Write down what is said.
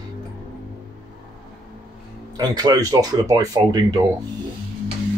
And closed off with a bifolding door.